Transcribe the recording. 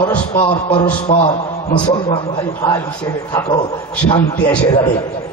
পরস্পর পরস্পর মুসলমান ভাই ভাই হিসেবে থাকো, শান্তি এসে যাবে।